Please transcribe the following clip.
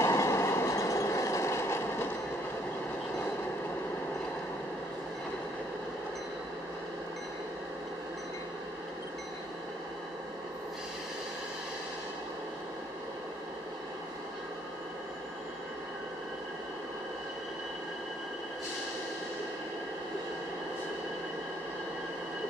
(no speech)